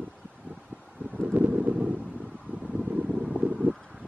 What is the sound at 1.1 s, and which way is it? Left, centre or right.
Wind, right.